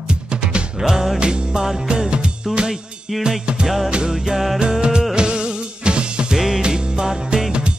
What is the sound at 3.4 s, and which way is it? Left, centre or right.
Music, right.